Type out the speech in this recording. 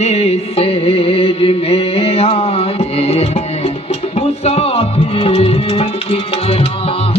शहर में आए हैं मुसाफिर की तरह।